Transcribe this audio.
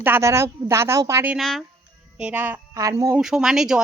দাদাও পারে না এরা, আর মৌ সমানে জল।